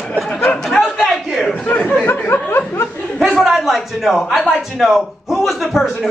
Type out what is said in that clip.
No, thank you. Here's what I'd like to know. I'd like to know who was the person who